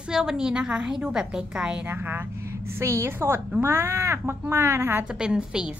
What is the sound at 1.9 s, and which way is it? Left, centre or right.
Speech, right.